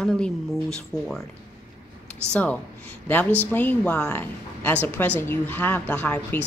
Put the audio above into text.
Finally moves forward. So that would explain why, as a present, you have the High Priest.